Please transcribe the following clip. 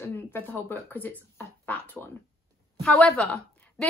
And read the whole book because it's a fat one. However, this